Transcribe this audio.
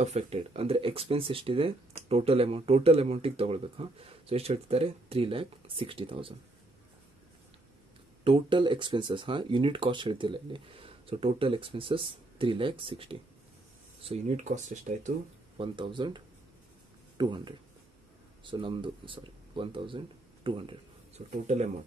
Affected ಅಂದರೆ expense ಎಷ್ಟಿದೆ, total ಅಮೌಂಟಿಗೆ ತೊಗೊಳ್ಬೇಕು. ಸೊ ಎಷ್ಟು ಹೇಳ್ತಿದ್ದಾರೆ? 3,60,000 total expenses. ಹಾಂ, ಯೂನಿಟ್ ಕಾಸ್ಟ್ ಹೇಳ್ತಿಲ್ಲ ಇಲ್ಲಿ. So total expenses 3,60,000. So unit cost ಎಷ್ಟಾಯಿತು? 1,200. So ನಮ್ಮದು, sorry, 1,200. So total amount.